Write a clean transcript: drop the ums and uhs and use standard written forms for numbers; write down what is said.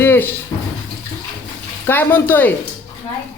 काय म्हणतोय?